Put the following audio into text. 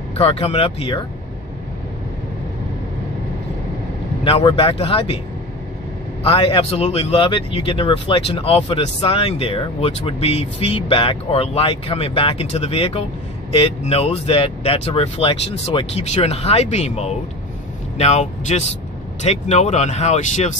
Car coming up here. Now we're back to high beam. I absolutely love it. You get the reflection off of the sign there, which would be feedback or light coming back into the vehicle. It knows that that's a reflection, so it keeps you in high beam mode. Now, just take note on how it shifts.